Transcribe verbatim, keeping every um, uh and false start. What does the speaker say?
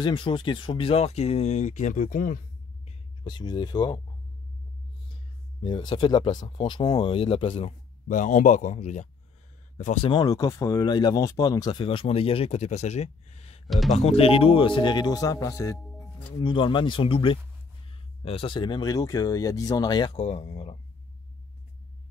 Deuxième chose qui est toujours bizarre, qui est, qui est un peu con, je sais pas si vous avez fait voir, mais ça fait de la place, hein. Franchement, il y a de la place dedans. Ben, en bas, quoi, je veux dire. Mais forcément, le coffre, là, il avance pas, donc ça fait vachement dégagé côté passager. Euh, par contre, les rideaux, c'est des rideaux simples, hein, c'est... Nous, dans le M A N, ils sont doublés. Euh, ça, c'est les mêmes rideaux qu'il y a dix ans en arrière, quoi. Voilà.